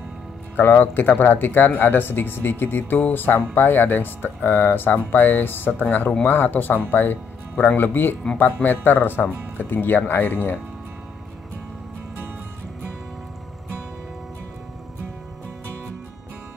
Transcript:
Kalau kita perhatikan ada sedikit-sedikit itu sampai ada yang sampai setengah rumah atau sampai kurang lebih 4 meter ketinggian airnya.